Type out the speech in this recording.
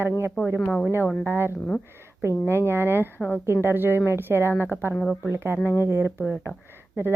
ഇറങ്ങിയപ്പോൾ ഒരു മൗനം ഉണ്ടായിരുന്നു. പിന്നെ ഞാൻ കിൻഡർ ജോയ് മേടിച്ച് തരാമെന്നൊക്കെ പറഞ്ഞപ്പോൾ പുള്ളിക്കാരനങ്ങ് കയറിപ്പോയി കേട്ടോ. എന്നിട്ട്.